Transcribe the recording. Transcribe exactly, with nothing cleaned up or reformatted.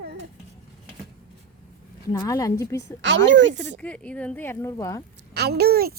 நாலு அஞ்சு பீஸ் ஆறு பீஸ் இருக்குது. இது வந்து இரநூறுபா.